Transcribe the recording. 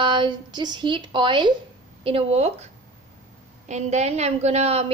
Just heat oil in a wok, and then I'm gonna